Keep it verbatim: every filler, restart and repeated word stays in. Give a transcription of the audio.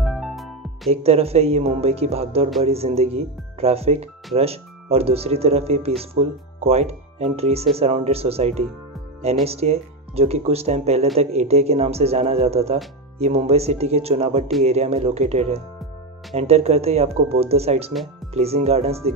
एक तरफ है ये मुंबई की भागदौड़ भरी ज़िंदगी, ट्रैफिक, रश, और दूसरी तरफ ये peaceful, quite and tree से surrounded society. N S T I, जो कि कुछ टाइम पहले तक A T I के नाम से जाना जाता था, ये मुंबई सिटी के चुनाभट्टी एरिया में लोकेटेड है। एंटर करते ही आपको both the sides में प्लीजिंग गार्डन्स दिख।